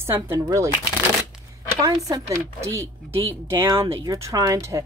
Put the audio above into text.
Something really deep. Find something deep, deep down that you're trying to.